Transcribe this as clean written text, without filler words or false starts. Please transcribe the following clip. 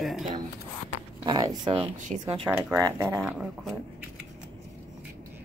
Camera. All right, so she's gonna try to grab that out real quick.